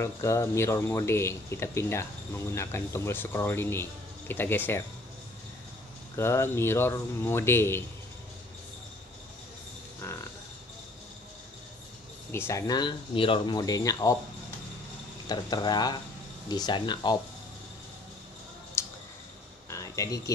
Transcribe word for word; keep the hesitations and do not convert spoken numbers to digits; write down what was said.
Ke mirror mode, kita pindah menggunakan tombol scroll ini, kita geser ke mirror mode. Nah, di sana mirror modenya off, tertera di sana off. Nah, jadi kita